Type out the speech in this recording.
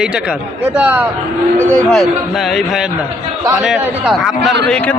এইটা কার? এটা এই যে এই ভাই। না, এই ভাইয়ের না, মানে এটা কার? আপনার এখান।